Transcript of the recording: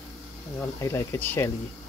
I like it shelly.